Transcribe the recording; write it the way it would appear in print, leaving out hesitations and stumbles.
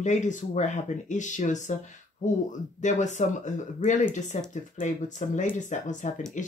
Ladies who were having issues, who there was some really deceptive play with some ladies that was having issues.